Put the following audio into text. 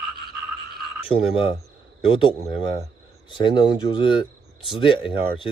兄弟们，有懂的没？谁能就是指点一下这？